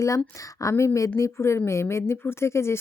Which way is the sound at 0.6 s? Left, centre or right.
Left.